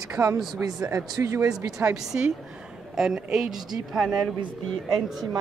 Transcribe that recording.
It comes with two USB Type-C, an HD panel with the